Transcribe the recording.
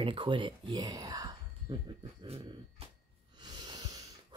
Gonna quit it. Yeah.